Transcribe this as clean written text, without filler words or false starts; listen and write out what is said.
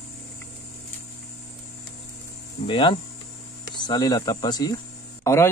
Vean, sale la tapa así. Ahora.